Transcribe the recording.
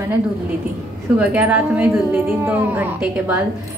मैंने धुल ली थी, सुबह क्या रात में धुल ली थी 2 घंटे के बाद।